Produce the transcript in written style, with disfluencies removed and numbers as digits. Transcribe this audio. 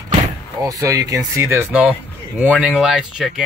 Also, you can see there's no warning lights, check